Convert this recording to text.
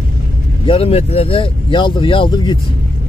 Yarım metrede yaldır yaldır git.